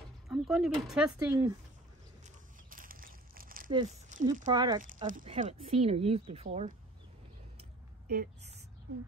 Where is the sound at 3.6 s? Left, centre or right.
Centre.